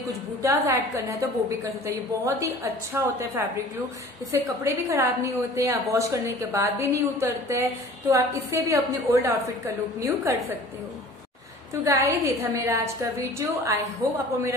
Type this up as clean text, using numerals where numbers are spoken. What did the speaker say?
कुछ बूटास ऐड करना है तो वो भी कर सकते हैं। ये बहुत ही अच्छा होता है फैब्रिक ग्लू, इससे कपड़े भी खराब नहीं होते, आप वॉश करने के बाद भी नहीं उतरते हैं, तो आप इससे भी अपने ओल्ड आउटफिट का लुक न्यू कर सकते हो। तो गाइस ये था मेरा आज का video. I hope आपको मेरा